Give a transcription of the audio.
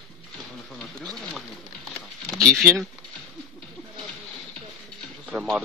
Який фільм? Примар.